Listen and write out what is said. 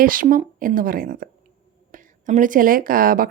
ശ്ലേഷ്മം എന്ന് പറയുന്നത്. നമ്മൾ ചില